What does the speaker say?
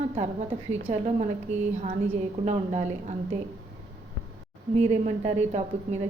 తర్వాత ఫ్యూచర్లో మనకి హాని చేయకుండా ఉండాలి, అంతే. మీరేమంటారు ఈ టాపిక్ మీద?